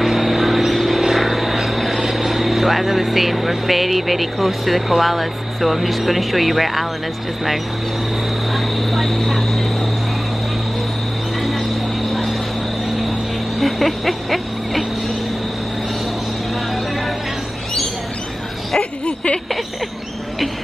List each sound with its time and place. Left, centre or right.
0.0 s vehicle: centre
1.1 s speech: centre
8.5 s vehicle: centre
11.4 s cricket: centre
13.6 s a sound: centre
18.8 s a sound: left